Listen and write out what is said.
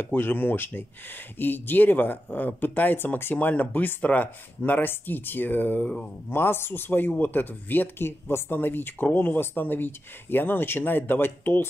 Такой же мощной. И дерево пытается максимально быстро нарастить массу свою, вот эту ветки восстановить, крону восстановить, и она начинает давать толстые.